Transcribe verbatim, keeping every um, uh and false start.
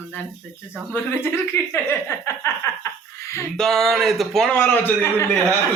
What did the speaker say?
முந்தானத்து வச்சு சாம்பார் வச்சிருக்கு. முந்தா நேத்து போன வாரம் வச்சது எதுவும் இல்லையா?